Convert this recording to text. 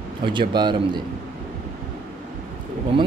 او جبار هم دی.